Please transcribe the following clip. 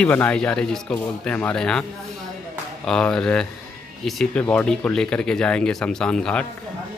बनाई जा रही है जिसको बोलते हैं हमारे यहाँ, और इसी पे बॉडी को लेकर के जाएंगे शमशान घाट।